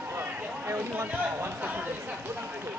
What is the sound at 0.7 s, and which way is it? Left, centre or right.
Speech, right.